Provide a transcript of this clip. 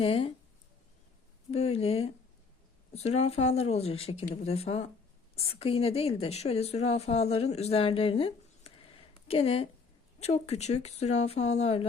Böyle zürafalar olacak şekilde, bu defa sık iğne değil de şöyle zürafaların üzerlerini gene çok küçük zürafalarla.